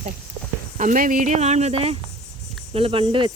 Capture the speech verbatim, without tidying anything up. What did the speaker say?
അമ്മ വീഡിയോ കാണുന്നത് നിങ്ങൾ പണ്ട് വെച്ച.